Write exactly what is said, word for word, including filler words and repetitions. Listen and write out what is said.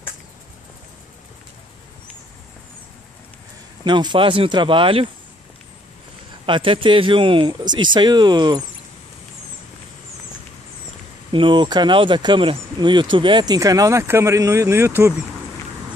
Não fazem o trabalho. Até teve um... Isso aí no canal da Câmara, no YouTube. É, tem canal na Câmara e no, no YouTube.